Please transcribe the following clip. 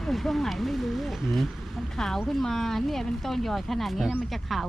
อยู่ช่วงไหนไม่รู้ อืม มันขาวขึ้นมาเนี่ยเป็นต้นหยอดขนาดนี้นะมันจะขาว